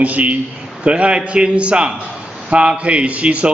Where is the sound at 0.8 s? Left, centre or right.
Right.